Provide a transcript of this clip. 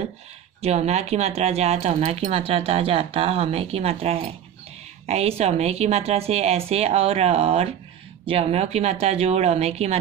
जमा की मात्रा जात, अमा की मात्रा ता जाता, हमें की मात्रा है। ऐ समय की मात्रा से ऐसे और जमा की मात्रा जोड़ अमे की।